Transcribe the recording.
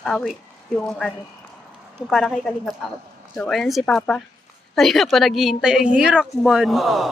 Awi. Yung ano, yung para kay Kalingap Awi. So, ayan si Papa. Kanina pa naghihintay. Ay, hirap man.